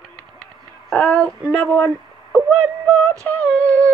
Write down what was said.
Oh, another one. One more time.